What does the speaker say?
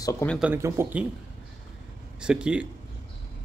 Só comentando aqui um pouquinho. Isso aqui.